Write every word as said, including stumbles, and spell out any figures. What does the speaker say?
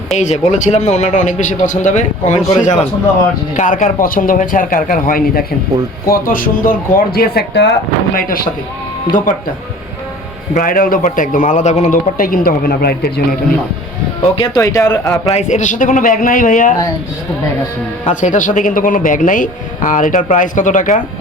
এই যে বলেছিলাম না ওনাটা অনেক বেশি পছন্দ হবে, কমেন্ট করে জানান অবশ্যই পছন্দ হওয়ার জিনিস। কার কার পছন্দ হয়েছে আর কার কার হয়নি। দেখেন কত সুন্দর গর্জিয়াস একটা ওড়না, এটার সাথে দোপাট্টা, ব্রাইডাল দোপাট্টা, একদম আলাদা কোনো দোপাট্টাই কিনতে হবে না ব্রাইডদের জন্য এটা নিয়ে। ওকে, তো এটার প্রাইস, এটার সাথে কোনো ব্যাগ নাই ভাইয়া? না, এটার সাথে ব্যাগ আসেনি। আচ্ছা, এটার সাথে কিন্তু কোনো ব্যাগ নাই। আর এটার প্রাইস কত টাকা?